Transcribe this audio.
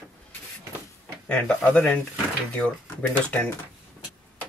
and the other end with your Windows 10.